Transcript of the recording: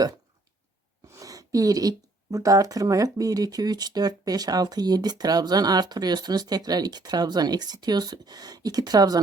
1 2, burada artırma yok. 1 2 3 4 5 6 7 trabzan artırıyorsunuz. Tekrar 2 trabzan eksiltiyorsunuz. 2 trabzan.